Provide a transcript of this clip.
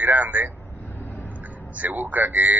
Grande. Se busca que